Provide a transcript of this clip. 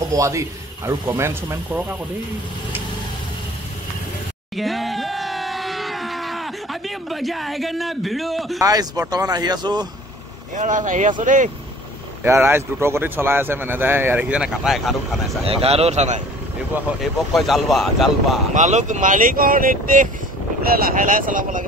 হ'ব আজি। আৰু কমেণ্ট চমেণ্ট কৰক আকৌ দেই। ৰাইজ, বৰ্তমান আহি আছো। আহি আছো দেই। এয়া ৰাইজ দ্ৰুত গতিত চলাই আছে মেনেজাৰে। ইয়াৰ দেখিছে নাই, কাটা এঘাৰো উঠা নাই। এঘাৰো উঠা নাই। এইবোৰক কয় জালবা জালবা। মালিকৰ নিৰ্দেশ লাহে লাহে চলাব লাগে।